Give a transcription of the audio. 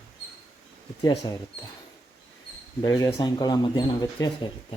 ವ್ಯತ್ಯಾಸ ಇರುತ್ತೆ. ಬೆಳಗ್ಗೆ, ಸಾಯಂಕಾಲ, ಮಧ್ಯಾಹ್ನ ವ್ಯತ್ಯಾಸ ಇರುತ್ತೆ.